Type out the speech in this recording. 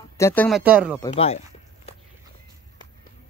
Intenten meterlo, pues vaya.